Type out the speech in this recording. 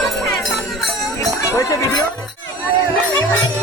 হয়েছে ভিডিও।